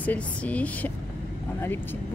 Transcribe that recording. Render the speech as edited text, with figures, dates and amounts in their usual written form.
Celle-ci, on a les petites